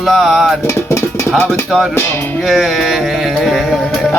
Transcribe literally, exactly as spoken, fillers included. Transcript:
ভাব তরঙ্গে।